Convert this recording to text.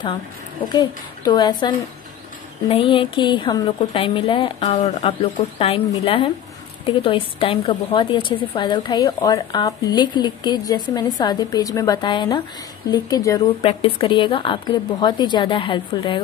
था। ओके, तो ऐसा नहीं है कि हम लोग को टाइम मिला है और आप लोग को टाइम मिला है, ठीक है। तो इस टाइम का बहुत ही अच्छे से फ़ायदा उठाइए और आप लिख लिख के, जैसे मैंने सादे पेज में बताया है ना, लिख के ज़रूर प्रैक्टिस करिएगा, आपके लिए बहुत ही ज़्यादा हेल्पफुल रहेगा।